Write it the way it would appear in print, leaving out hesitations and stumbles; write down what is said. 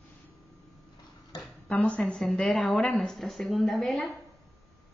Vamos a encender ahora nuestra segunda vela.